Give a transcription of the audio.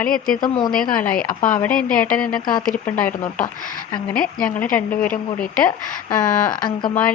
എത്തിയത് 3:15. അപ്പോൾ അവിടെ എന്റെ ഏട്ടൻ എന്നെ കാത്തിരിപ്പുണ്ടായിരുന്നു കേട്ടോ. അങ്ങനെ ഞങ്ങൾ രണ്ടുപേരും കൂടിയിട്ട് അങ്കമാലി.